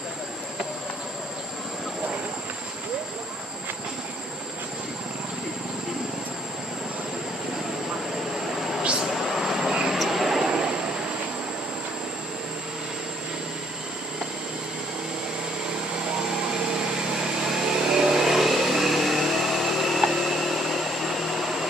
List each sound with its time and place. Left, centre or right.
9.1 s vehicle: centre
10.4 s vehicle: centre
17.6 s vehicle: centre